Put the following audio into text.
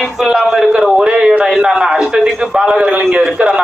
இல்லாம இருக்கிற ஒரே இடம் என்னன்னா அஷ்டதிக்கு பாலகர்கள் இங்க இருக்கிற.